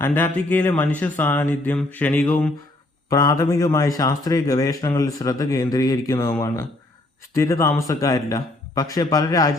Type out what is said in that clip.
അന്റാർട്ടിക്കയിലെ മനുഷ്യ സാന്നിധ്യം ക്ഷണികവും പ്രാഥമികമായി ശാസ്ത്രീയ ഗവേഷണങ്ങളിൽ ശ്രദ്ധ കേന്ദ്രീകരിക്കുന്നതുമാണ്. സ്ഥിരതാമസക്കാരില്ല. പക്ഷേ പല.